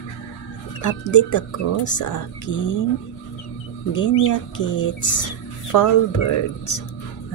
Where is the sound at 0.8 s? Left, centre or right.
Left.